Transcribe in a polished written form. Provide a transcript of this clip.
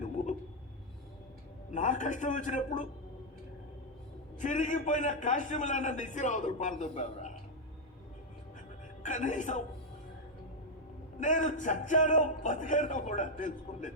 నువ్వు నా కష్టం వచ్చినప్పుడు చిరిగిపోయిన కాశ్యములన్న నిసిరావతలు పారదొబ్బావురా. కనీసం నేను చచ్చానో బతికానో కూడా తెలుసుకోలేదు.